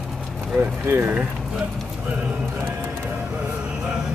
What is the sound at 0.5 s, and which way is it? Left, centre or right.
Speech, right.